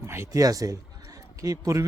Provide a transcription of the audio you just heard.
माहिती असेल की पूर्वी.